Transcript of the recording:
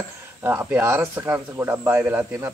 අපේ ආරක්ෂක අංශ ගොඩක් බය වෙලා තියෙනවා.